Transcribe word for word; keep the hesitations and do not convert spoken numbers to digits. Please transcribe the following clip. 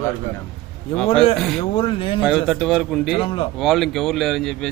ఎవరు ఎవరు లేని ఫైవ్ థర్టీ వరకు ఉండి వాళ్ళు ఇంకెవరు లేరని చెప్పేసి.